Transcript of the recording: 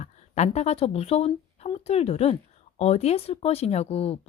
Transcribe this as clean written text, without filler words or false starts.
난타가 저 무서운 형틀들은 어디에 쓸 것이냐고.